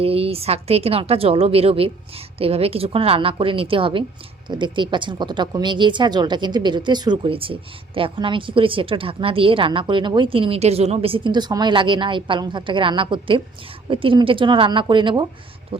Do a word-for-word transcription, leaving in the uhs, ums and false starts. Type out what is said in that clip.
এই শাক থেকে কিন্তু অনেকটা জলও বেরোবে। তো এইভাবে কিছুক্ষণ রান্না করে নিতে হবে। তো দেখতেই পাচ্ছেন কতটা কমে গিয়েছে আর জলটা কিন্তু বেরোতে শুরু করেছে। তো এখন আমি কি করেছি, একটা ঢাকনা দিয়ে রান্না করে নেবো ওই তিন মিনিটের জন্য। বেশি কিন্তু সময় লাগে না এই পালং শাকটাকে রান্না করতে, ওই তিন মিনিটের জন্য রান্না করে নেব। তো।